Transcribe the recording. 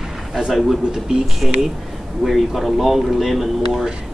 As I would with a BK, where you've got a longer limb and more